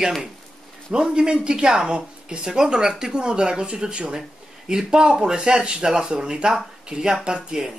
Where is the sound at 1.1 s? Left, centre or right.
Right.